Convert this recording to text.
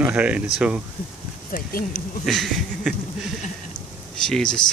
Not hurting at all. She's a